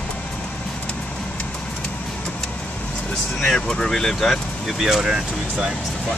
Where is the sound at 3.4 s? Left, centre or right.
Centre.